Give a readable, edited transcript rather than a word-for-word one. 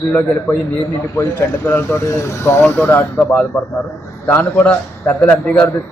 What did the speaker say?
లోకి వెళ్ళిపోయి నీరు నిండిపోయి చంటి పిల్లలతో దోమలతో వాటితో బాధపడుతున్నారు. దాన్ని కూడా పెద్దలు ఎంపీ గారి దృష్టికి.